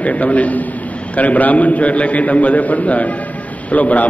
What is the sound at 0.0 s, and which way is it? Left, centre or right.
A man's voice, left.